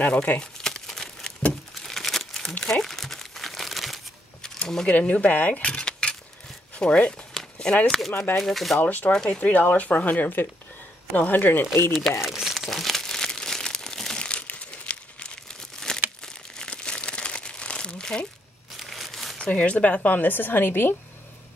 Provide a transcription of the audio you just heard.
Out okay. Okay. I'm gonna get a new bag for it. And I just get my bags at the dollar store. I pay $3 for 150, no, 180 bags. So. Okay. So here's the bath bomb. This is Honeybee.